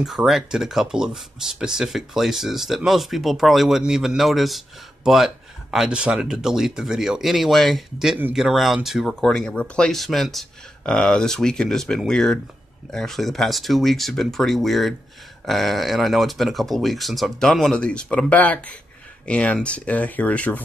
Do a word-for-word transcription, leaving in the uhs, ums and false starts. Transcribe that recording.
Incorrect at a couple of specific places that most people probably wouldn't even notice, but I decided to delete the video anyway. Didn't get around to recording a replacement. Uh, this weekend has been weird. Actually, the past two weeks have been pretty weird. Uh, and I know it's been a couple of weeks since I've done one of these, but I'm back, and uh, here is your